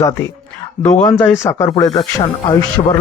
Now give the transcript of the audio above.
जाते. दोघांचाही साखरपुड्याचा क्षण आयुष्यभर.